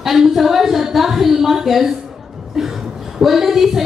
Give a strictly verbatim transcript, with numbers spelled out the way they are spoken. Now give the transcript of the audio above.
المتواجد داخل المركز والذي.